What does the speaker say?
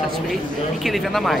Satisfeito e que ele venda mais.